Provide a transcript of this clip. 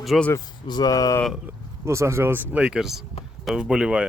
Джозеф за Лос-Анджелес Лейкерс вболіває.